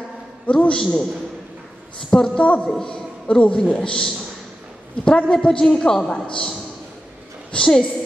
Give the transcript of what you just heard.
Różnych, sportowych również. I pragnę podziękować wszystkim.